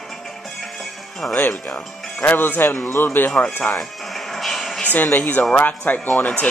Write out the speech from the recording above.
Oh, there we go. Graveler's having a little bit of hard time. Saying that he's a rock type going into